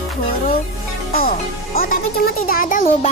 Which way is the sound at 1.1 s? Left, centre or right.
Left.